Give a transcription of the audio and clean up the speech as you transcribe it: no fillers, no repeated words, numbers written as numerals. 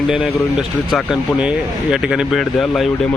Indian agro industry, Chakan, Pune या ठिकाणी भेट द्या. Live demo.